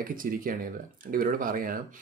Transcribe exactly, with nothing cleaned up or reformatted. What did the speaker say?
ചിരിക്കുകയാണ് ചെയ്തത്. എന്നിട്ട് ഇവരോട് പറയാണ്.